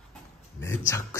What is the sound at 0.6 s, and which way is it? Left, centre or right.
Speech, centre.